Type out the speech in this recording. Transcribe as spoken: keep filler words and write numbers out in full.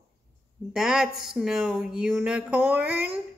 That's no unicorn.